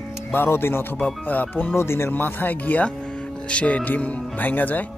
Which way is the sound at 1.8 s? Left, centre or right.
Left.